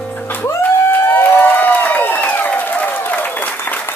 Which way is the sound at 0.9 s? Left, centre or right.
Left.